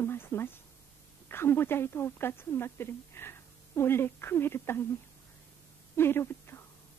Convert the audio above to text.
말씀하신 캄보자의 도읍과 촌락들은 원래 크메르 땅이며 예로부터.